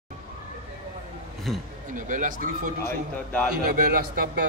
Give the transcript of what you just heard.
Yu no ben lasi 3, 4 dusun. Yu no ben lasi tabel.